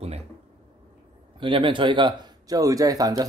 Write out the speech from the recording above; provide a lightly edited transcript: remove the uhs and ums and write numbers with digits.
왜냐면 저희가 저 의자에서 앉아서.